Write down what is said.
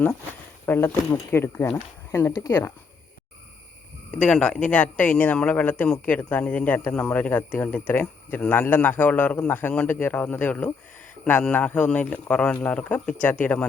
വെള്ളത്തിൽ മുക്കിയെടുക്കുകയാണ്. എന്നിട്ട് കീറാം. ഇത് കണ്ടോ, ഇതിന്റെ അറ്റം ഇനി നമ്മൾ വെള്ളത്തിൽ മുക്കിയെടുത്താണ്. ഇതിന്റെ അറ്റം നമ്മളൊരു കത്തി കൊണ്ട് ഇത്രയും നല്ല നഖമുള്ളവർക്ക് നഖം കൊണ്ട് കീറാവുന്നതേ ഉള്ളൂ. നഖമൊന്നും കുറവുള്ളവർക്ക് പിച്ചാത്തിയുടെ.